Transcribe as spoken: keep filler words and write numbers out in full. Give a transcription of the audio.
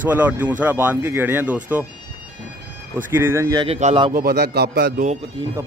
वाला और दूसरा बांध के गेड़े हैं दोस्तों। उसकी रीज़न ये है कि कल आपको पता है कप है, दो तीन कप।